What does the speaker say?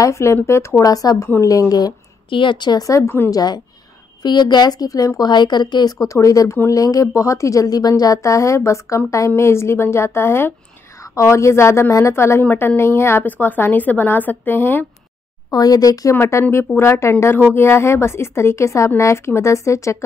High flame पे थोड़ा सा भून लेंगे कि ये अच्छे से भुन जाए। फिर ये गैस की फ्लेम को हाई करके इसको थोड़ी देर भून लेंगे। बहुत ही जल्दी बन जाता है, बस कम टाइम में इजीली बन जाता है। और ये ज़्यादा मेहनत वाला भी मटन नहीं है, आप इसको आसानी से बना सकते हैं। और ये देखिए मटन भी पूरा टेंडर हो गया है। बस इस तरीके से आप नाइफ़ की मदद से चेक।